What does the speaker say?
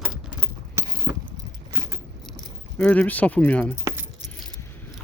Öyle bir safım yani.